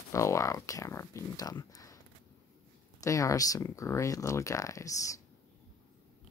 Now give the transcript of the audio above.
Oh wow, camera being dumb. They are some great little guys.